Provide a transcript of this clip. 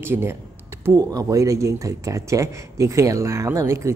ជាអ្នកពួកអ្វីដែលយើងត្រូវការចេះយើងឃើញ alarm នេះគឺ។